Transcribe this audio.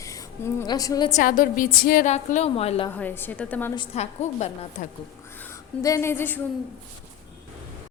আসলে চাদর বিছিয়ে রাখলেও ময়লা হয়, সেটাতে মানুষ থাকুক বা না থাকুক। দেন এই যে।